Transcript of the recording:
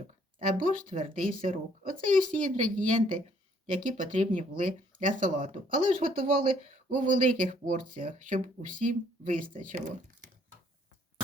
Або ж твердий сирок. Оце і всі інгредієнти, які потрібні були для салату. Але ж готували у великих порціях, щоб усім вистачило.